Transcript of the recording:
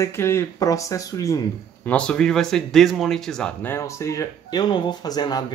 Aquele processo lindo. Nosso vídeo vai ser desmonetizado, né? Ou seja, eu não vou fazer nada.